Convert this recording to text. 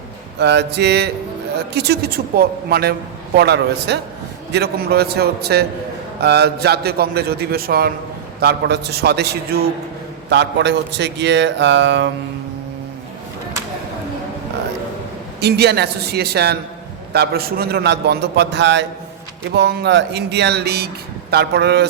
যে কিছু কিছু মানে পড়া রয়েছে, যেরকম রয়েছে হচ্ছে জাতীয় কংগ্রেস অধিবেশন, তারপরে হচ্ছে স্বদেশি যুগ, তারপরে হচ্ছে গিয়ে ইন্ডিয়ান অ্যাসোসিয়েশান, তারপরে সুরেন্দ্রনাথ বন্দ্যোপাধ্যায় এবং ইন্ডিয়ান লীগ, তারপরে।